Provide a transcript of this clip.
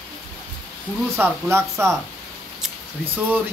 Kurusar kulaksar, riso.